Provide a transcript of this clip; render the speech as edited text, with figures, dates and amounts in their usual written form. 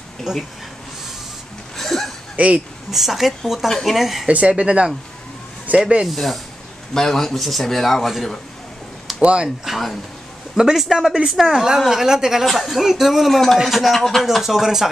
8. 8. Sakit, putang ina. Eh, 7 na lang. 7. Ito na. Basta 7 na lang ako. 1, 2, 1. 1. Mabilis na, mabilis na. Teka lang, teka lang. Tignan mo, namamawis na ako, bro. Sobrang sakit.